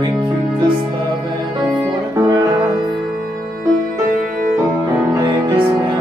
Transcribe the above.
We keep this love in a photograph. Your name is